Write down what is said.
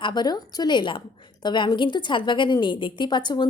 আবারও চলে এলাম। তবে আমি কিন্তু ছাদ বাগানে নেই, দেখতেই পাচ্ছ।